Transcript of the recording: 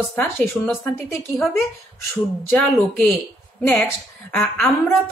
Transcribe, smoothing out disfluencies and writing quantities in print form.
স্থান, সেই শূন্যস্থানটিতে কি হবে? সূর্যালোকে। নেক্সট, আমরা।